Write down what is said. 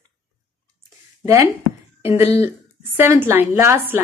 Then in the seventh line, last line.